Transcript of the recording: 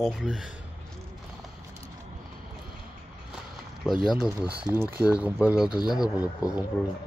Mofle. La llanta, pues si uno quiere comprar la otra llanta, pues le puedo comprar.